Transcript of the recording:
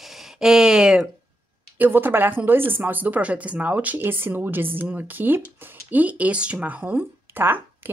Eu vou trabalhar com dois esmaltes do Projeto Esmalte, esse nudezinho aqui e este marrom, tá?